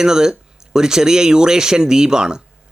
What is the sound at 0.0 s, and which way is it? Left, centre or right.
Speech, centre.